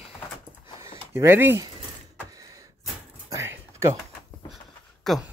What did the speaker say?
You ready? All right, go. Go.